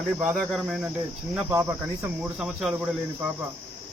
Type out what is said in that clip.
మళ్ళీ బాధాకరం ఏంటంటే చిన్న పాప, కనీసం 3 సంవత్సరాలు కూడా లేని పాప.